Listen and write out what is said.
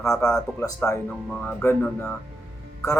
Nakakatuklas tayo ng mga gano'n na.